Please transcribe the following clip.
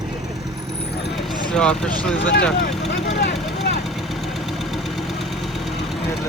Все, пішли затяг.